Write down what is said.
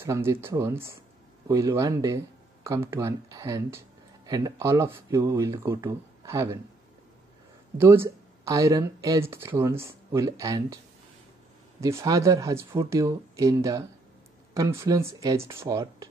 From the thrones will one day come to an end, and all of you will go to heaven. Those iron-edged thrones will end. The Father has put you in the confluence-edged fort.